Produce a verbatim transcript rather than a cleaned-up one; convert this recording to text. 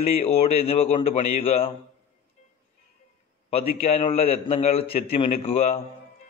വെള്ളി, ഓട് എന്നിവ കൊണ്ട് പണിയുക. പതിക്കാനുള്ള രത്നങ്ങൾ ചെത്തിമിനുക്കുക.